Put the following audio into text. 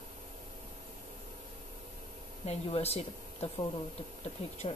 Then you will see the photo, the picture.